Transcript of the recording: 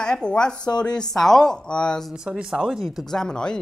Apple Watch Series 6. Series 6 thì thực ra mà nói.